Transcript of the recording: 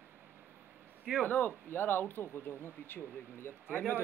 क्यों? हेलो यार, आउट तो हो जाओ ना, पीछे हो जाओ एक मिनट यार, फ्रेम में तो।